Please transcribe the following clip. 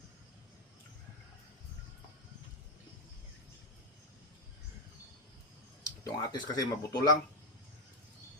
Itong atis kasi mabuto lang.